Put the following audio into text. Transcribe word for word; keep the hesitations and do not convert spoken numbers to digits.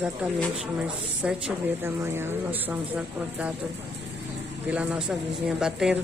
Exatamente umas sete e meia da manhã, nós fomos acordados pela nossa vizinha batendo.